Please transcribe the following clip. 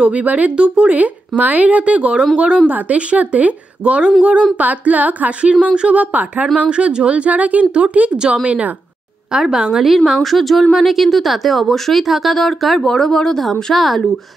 রবিবারের দুপুরে মায়ের হাতে গরম গরম ভাতের সাথে গরম গরম পাতলা খাসির মাংস বা পাঁঠার মাংস ঝোল ছাড়া কিন্তু ঠিক জমে না। আর বাঙালির মাংস ঝোল মানে কিন্তু তাতে অবশ্যই থাকা দরকার বড় বড় ধামসা আলু।